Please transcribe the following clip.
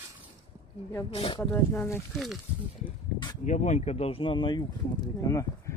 Яблонька должна на север смотреть. Яблонька должна на юг смотреть. Она.